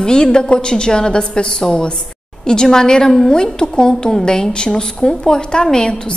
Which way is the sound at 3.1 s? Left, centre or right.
Centre.